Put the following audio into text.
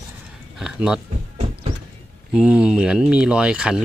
น็อต เหมือนมีรอยขัน